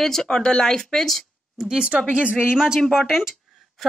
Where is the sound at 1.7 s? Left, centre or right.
Centre.